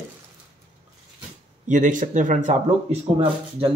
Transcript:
ये देख सकते हैं फ्रेंड्स आप लोग। इसको मैं अब जल्दी।